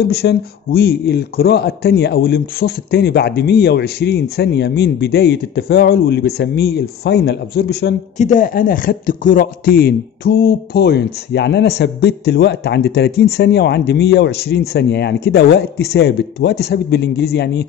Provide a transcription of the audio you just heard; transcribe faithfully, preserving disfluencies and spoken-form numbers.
Absorption، والقراءة الثانية أو الامتصاص الثاني بعد مية وعشرين ثانية من بداية التفاعل واللي بسميه ال final absorption. كده أنا خدت قراءتين two points، يعني أنا ثبتت الوقت عند تلاتين ثانية وعند مية وعشرين ثانية، يعني كده وقت ثابت. وقت ثابت بالإنجليزي يعني إيه؟